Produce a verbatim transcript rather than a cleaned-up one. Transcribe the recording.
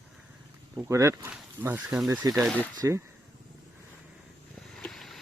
পুকুরের মাঝখান দিয়ে ছিটাই দিচ্ছি।